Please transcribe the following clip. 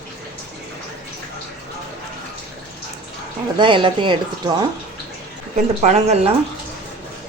அவ்வளோதான், எல்லாத்தையும் எடுத்துட்டோம். இப்போ இந்த பழங்கள்லாம்.